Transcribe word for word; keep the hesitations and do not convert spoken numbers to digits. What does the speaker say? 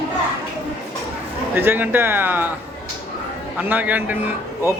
నిజంగంటే Anna canteen open.